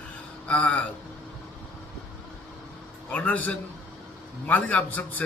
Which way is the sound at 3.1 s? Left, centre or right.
Centre.